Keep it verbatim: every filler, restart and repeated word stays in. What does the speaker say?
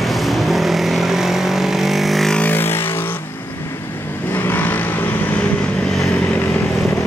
(no speech)